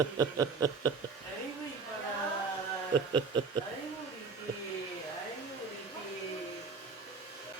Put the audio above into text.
아이고 이뻐라. 아이고 우리 이삐. 아이고 우리 이삐.